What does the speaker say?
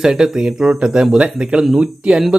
ആയിട്ട് തിയേറ്ററിലോട്ട് എത്താൻ പോകുന്നത്. എന്തൊക്കെയാണ് 150